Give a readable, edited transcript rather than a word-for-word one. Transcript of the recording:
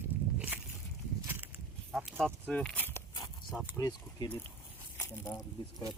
आत्ताच साफ रेस्क्यू केले त्यांना रिलीज करत.